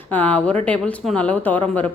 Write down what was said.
1 table spoon அளவு துவரம்பருப்பு.